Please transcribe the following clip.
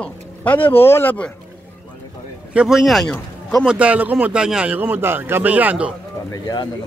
Pa' de bola, pues. ¿Qué fue, ñaño? ¿Cómo está, ñaño? ¿Cómo está? Camellando. Camellando.